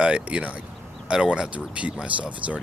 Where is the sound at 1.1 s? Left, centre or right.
Centre.